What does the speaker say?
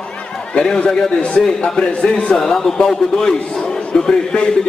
Queremos agradecer a presença lá no palco 2 do prefeito de